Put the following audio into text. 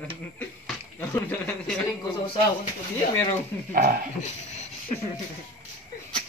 Siring ko sawsawan ko. Hindi, meron.